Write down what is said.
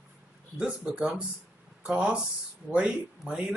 This becomes cos y minus